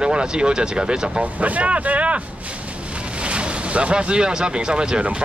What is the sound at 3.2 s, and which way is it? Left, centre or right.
Speech, right.